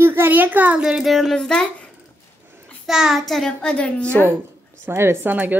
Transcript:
Yukarıya kaldırdığımızda sağ tarafa dönüyor. Sol. Evet, sana göre.